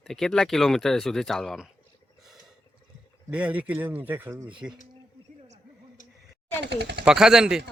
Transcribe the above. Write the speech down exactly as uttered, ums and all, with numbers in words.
તે કેટલા કિલોમીટર સુધી ચાલવાનું? બે અઢી કિલોમીટર ખરું છે. પખાજનથી.